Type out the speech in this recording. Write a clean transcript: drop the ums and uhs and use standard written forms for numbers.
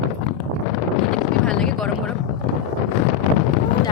খেতে খুবই ভালো লাগে গরম গরম।